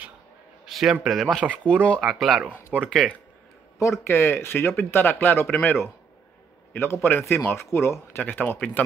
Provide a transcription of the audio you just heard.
Siempre de más oscuro a claro. ¿Por qué? Porque si yo pintara claro primero y luego por encima oscuro, ya que estamos pintando